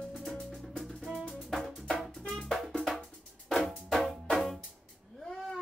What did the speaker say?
(no speech)